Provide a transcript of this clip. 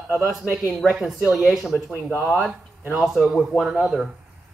Of us making reconciliation between God and also with one another.